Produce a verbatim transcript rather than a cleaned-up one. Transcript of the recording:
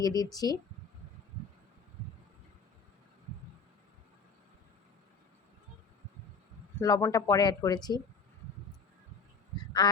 দিয়ে দিচ্ছি। লবণটা পরে অ্যাড করেছি। আর।